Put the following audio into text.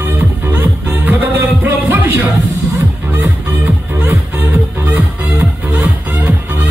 Commandant from position.